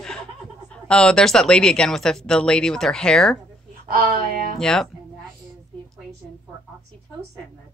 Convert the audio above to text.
Oh, there's that lady again with the lady with her hair. Oh, yeah. Yep. And that is the equation for oxytocin.